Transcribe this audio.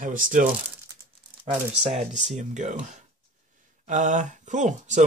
I was still rather sad to see him go. Cool. So